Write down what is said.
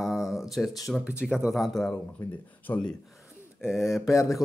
Cioè, ci sono appiccicate l'Atalanta e la Roma, quindi sono lì. Perde.